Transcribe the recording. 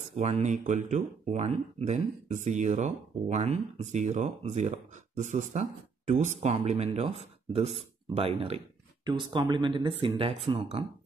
1 equal to 1, then 0 1 0 0. This is the two's complement of this binary. Two's കോംപ്ലിമെൻറ്റിന്റെ syntax നോക്കാം.